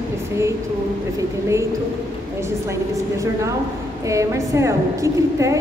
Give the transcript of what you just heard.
Prefeito, prefeito eleito, Gislaine, PCD Jornal. Marcelo, que critério